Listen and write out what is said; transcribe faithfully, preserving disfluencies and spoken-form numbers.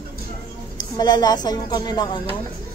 Malalasa yung kanilang ano.